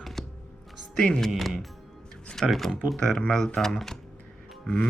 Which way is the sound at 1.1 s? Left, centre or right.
Centre.